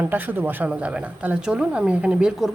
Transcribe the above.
শুধু বসানো যাবে না। তাহলে চলুন আমি এখানে বের করব।